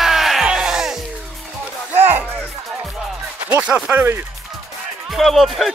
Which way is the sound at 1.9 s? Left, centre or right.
Right.